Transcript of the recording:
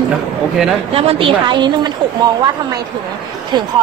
นะโอเคนะ แล้วมนตรีคะอีกนิดนึงมันถูกมองว่าทำไมถึงพอ